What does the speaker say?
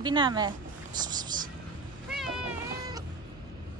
Biname.